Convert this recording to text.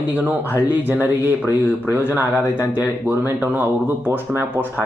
ಮಂದಿಗೂ ಹಳ್ಳಿ ಜನರಿಗೆ ಪ್ರಯೋಜನ ಆಗತೈತೆ ಅಂತೇಳಿ ಗೌರ್ಮೆಂಟನ್ನು ಅವ್ರದ್ದು ಪೋಸ್ಟ್ ಮ್ಯಾಗ ಪೋಸ್ಟ್.